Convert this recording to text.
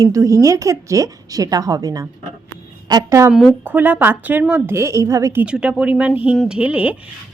কিন্তু হিঙের ক্ষেত্রে সেটা হবে না। একটা মুখ খোলা পাত্রের মধ্যে এইভাবে কিছুটা পরিমাণ হিং ঢেলে।